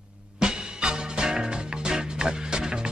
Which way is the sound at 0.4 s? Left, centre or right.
Right.